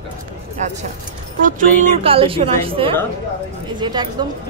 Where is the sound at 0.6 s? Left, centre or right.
Right.